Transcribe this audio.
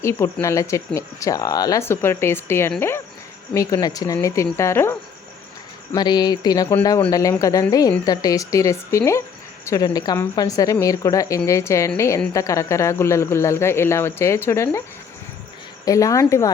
ఈ పుట్నాల చట్నీ చాలా సూపర్ టేస్టీ అండి. మీకు నచ్చినన్ని తింటారు. మరి తినకుండా ఉండలేం కదండి ఇంత టేస్టీ రెసిపీని. చూడండి, కంపల్సరీ మీరు కూడా ఎంజాయ్ చేయండి. ఎంత కరకర గుల్లలు గుల్లలుగా ఎలా వచ్చాయో చూడండి. ఎలాంటి.